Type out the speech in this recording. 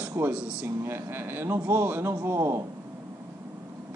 Coisas assim. Eu não vou.